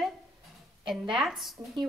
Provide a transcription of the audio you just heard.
And that's you.